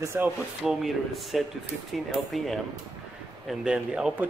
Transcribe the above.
This output flow meter is set to 15 LPM, and then the output